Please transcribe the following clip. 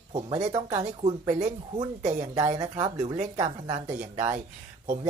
ผมไม่ได้ต้องการให้คุณไปเล่นหุ้นแต่อย่างใดนะครับ หรือเล่นการพนันแต่อย่างใด ผม